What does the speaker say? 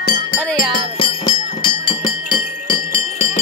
अरे यार।